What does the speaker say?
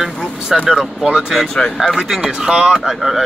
Group standard of quality. That's right. Everything is hard.